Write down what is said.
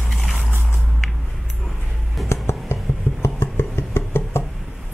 (no speech)